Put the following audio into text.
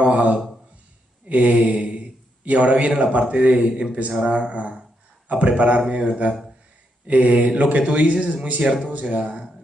Trabajado. Y ahora viene la parte de empezar a prepararme de verdad. Lo que tú dices es muy cierto, o sea,